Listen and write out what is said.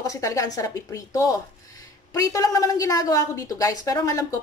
Kasi talaga ang sarap iprito. Prito lang naman ang ginagawa ko dito, guys. Pero ang alam ko,